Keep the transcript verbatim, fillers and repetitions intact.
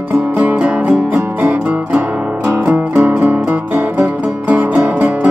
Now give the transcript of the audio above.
(no speech)